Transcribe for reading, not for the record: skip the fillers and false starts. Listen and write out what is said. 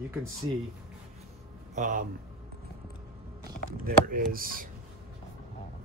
You can see there is.